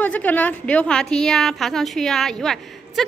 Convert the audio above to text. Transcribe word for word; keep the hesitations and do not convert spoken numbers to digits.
这个呢，溜滑梯呀、啊，爬上去呀、啊、以外，这。